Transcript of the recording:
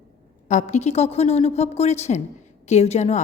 আপনি কি কখনো অনুভব করেছেন কেউ যেন